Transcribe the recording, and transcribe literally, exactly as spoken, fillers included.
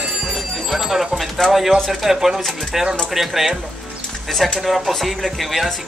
Cuando lo comentaba yo acerca del pueblo bicicletero, no quería creerlo. Decía que no era posible que hubiera.